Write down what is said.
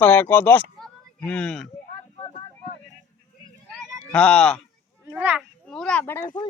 ক 10। হ্যাঁ। নুরা নুরা বেড়া।